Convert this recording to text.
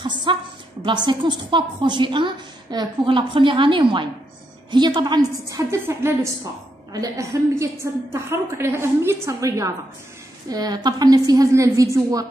خاصة ب la séquence 3 projet 1 pour la première année moyenne. هي طبعا تتحدث على le sport، على أهمية التحرك، على أهمية الرياضة. طبعا في هذا الفيديو.